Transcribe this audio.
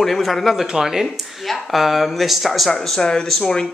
Morning, we've had another client in. Yeah. So this morning.